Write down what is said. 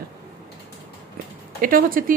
এটা হচ্ছে 3।